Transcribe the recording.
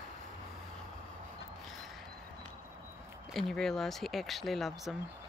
And you realise he actually loves them.